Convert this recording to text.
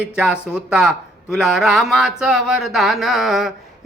च्या सुता तुला रामाचं वरदान.